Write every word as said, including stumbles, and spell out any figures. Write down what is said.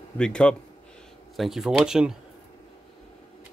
Big cub. Thank you for watching.